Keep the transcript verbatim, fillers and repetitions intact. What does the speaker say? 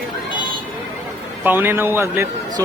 पावणे नऊ वाजलेत. सो.